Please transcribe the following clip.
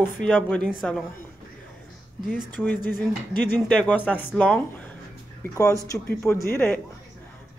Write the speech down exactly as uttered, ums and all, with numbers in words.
Sophia Braiding Salon. These two didn't, didn't take us as long because two people did it.